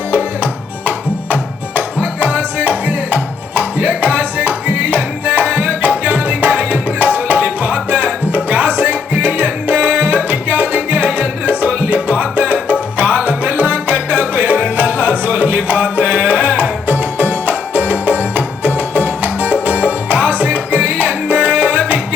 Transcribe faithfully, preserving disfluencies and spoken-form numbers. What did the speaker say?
காசுக்கு ஏ காசுக்கு என்ன விக்காதீங்க என்று சொல்லி பார்த்தேன். காசுக்கு என்ன விக்காதீங்க என்று சொல்லி பார்த்தேன். காலமெல்லாம் கெட்ட பேரு நல்லா சொல்லி பார்த்தேன். காசுக்கு என்ன.